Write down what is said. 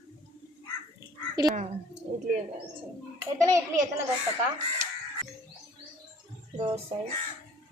இல்லை, இட்லி. எத்தனை இட்லி, எத்தனை தோசைக்கா? தோசை.